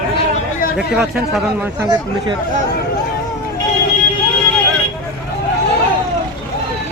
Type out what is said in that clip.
দেখতে পাচ্ছেন সাধারণ মানুষের সঙ্গে পুলিশের।